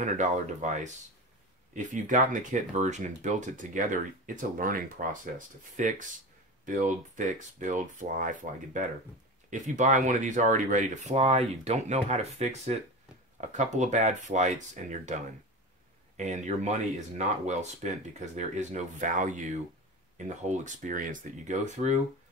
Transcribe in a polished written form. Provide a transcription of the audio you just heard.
$300 device, if you've gotten the kit version and built it together, it's a learning process to fix, build, fix, build, fly, fly, get better. If you buy one of these already ready to fly, you don't know how to fix it, a couple of bad flights, and you're done. And your money is not well spent because there is no value in the whole experience that you go through.